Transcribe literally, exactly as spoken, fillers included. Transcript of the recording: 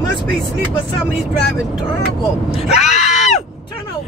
Must be asleep or something. He's driving terrible. Ah! Turn over.